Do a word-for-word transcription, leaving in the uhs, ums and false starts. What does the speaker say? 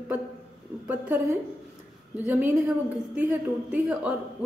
पत्थर हैं, जो ज़मीन है वो घिसती है, टूटती है और।